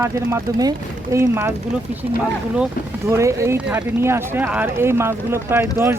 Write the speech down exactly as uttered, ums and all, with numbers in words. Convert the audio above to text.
জাহাজের মাধ্যমে এই মাছগুলো, ফিশিং মাছগুলো ধরে এই ঘাটে নিয়ে আসে। আর এই মাছগুলো প্রায় দশ।